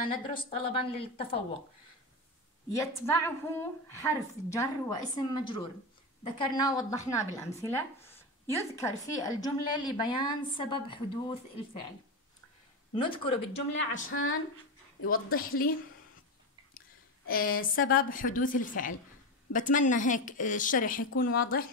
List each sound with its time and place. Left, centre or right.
0.1 s a woman's voice: centre
2.7 s a woman's voice: centre
12.9 s a woman's voice: centre
13.7 s a woman's voice: left
15.3 s a woman's voice: left
17.3 s a woman's voice: left